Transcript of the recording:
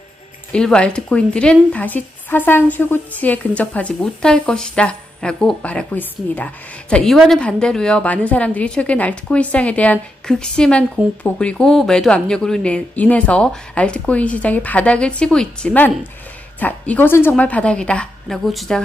일부 알트코인들은 다시 사상 최고치에 근접하지 못할 것이다 라고 말하고 있습니다. 자, 이와는 반대로요. 많은 사람들이 최근 알트코인 시장에 대한 극심한 공포 그리고 매도 압력으로 인해서 알트코인 시장이 바닥을 치고 있지만, 자, 이것은 정말 바닥이다 라고 주장하고